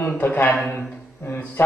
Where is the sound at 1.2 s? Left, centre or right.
Left.